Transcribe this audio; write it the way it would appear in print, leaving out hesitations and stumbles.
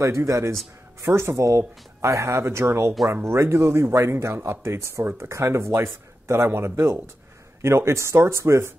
I do that is, first of all, I have a journal where I'm regularly writing down updates for the kind of life that I want to build. You know, it starts with